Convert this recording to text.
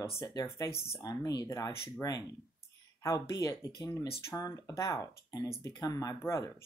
Set their faces on me that I should reign. Howbeit the kingdom is turned about, and is become my brother's.